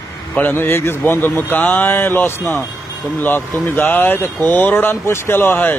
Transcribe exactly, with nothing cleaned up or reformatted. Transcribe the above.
कळ्ळें न्हू? एक दीस बंद जालो म्हूण कांय लॉस ना. तुमी लोक तुमी जाय ते कोरोडान पयशे केलो आहाय.